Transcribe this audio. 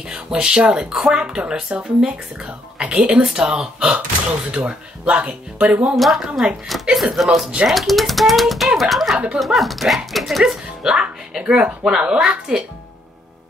When Charlotte crapped on herself in Mexico. I get in the stall, close the door, lock it, but it won't lock. I'm like, this is the most jankiest thing ever. I'm gonna have to put my back into this lock. And girl, when I locked it,